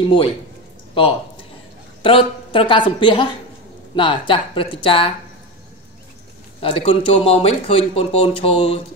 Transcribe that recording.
1 ក៏ត្រូវការសម្ភាសណាចាស់ព្រឹទ្ធាចារ្យ តែគុណចូលមកមិញឃើញបងប្អូនឈរ។